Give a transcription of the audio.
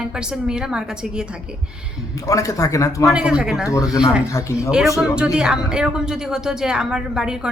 মেয়েরা মার কাছে গিয়ে থাকে। অনেকে থাকে না, তোমার অনেকে থাকে না। করতে পারো যে না আমি থাকিনি। এরকম যদি হতো যে আমার বাড়ির।